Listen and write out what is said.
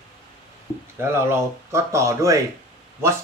แล้วเราก็ต่อด้วย